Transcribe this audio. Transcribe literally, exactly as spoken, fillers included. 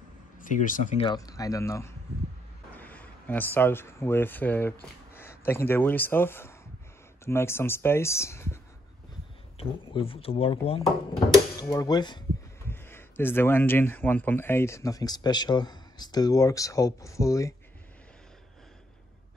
Figure something out, I don't know. I'm gonna start with uh, taking the wheels off to make some space to, with, to work one to work with. This is the engine, one point eight, nothing special, still works, hopefully.